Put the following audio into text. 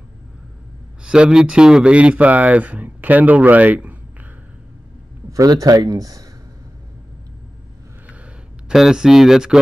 72 of 85, Kendall Wright for the Titans. Tennessee, that's